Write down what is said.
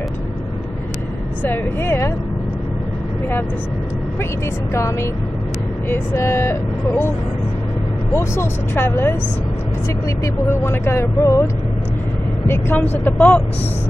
So here we have this pretty decent Garmi. It's for all sorts of travellers, particularly people who want to go abroad. It comes with the box.